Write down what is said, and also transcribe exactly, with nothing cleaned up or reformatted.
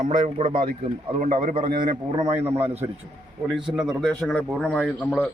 നമ്മളെ കൂടെ ബാധിക്കും. അതുകൊണ്ട് അവർ പറഞ്ഞതിനെ പൂർണ്ണമായും നമ്മൾ അനുസരിച്ചു. പോലീസിന്റെ നിർദ്ദേശങ്ങളെ പൂർണ്ണമായും നമ്മൾ.